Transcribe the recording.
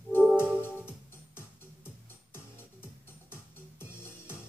(no speech)